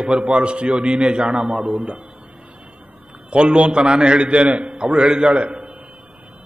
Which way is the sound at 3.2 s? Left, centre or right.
Right.